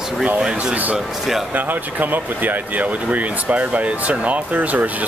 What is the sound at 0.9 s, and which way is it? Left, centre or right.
Speech, centre.